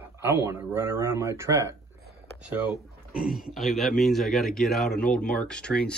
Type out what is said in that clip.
I want to run around my track. So that means I got to get out an old Marx train.